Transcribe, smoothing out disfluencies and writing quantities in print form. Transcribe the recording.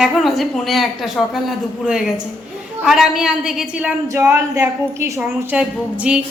এখন বাজে 12:45, সকাল না দুপুর হয়ে গেছে। আর আমি আনতে গেছিলাম জল, দেখো কি সমস্যায় ভুগছি।